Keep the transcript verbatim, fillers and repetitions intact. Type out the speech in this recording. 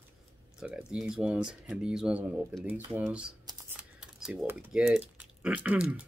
So I got these ones and these ones. I'm gonna open these ones, see what we get.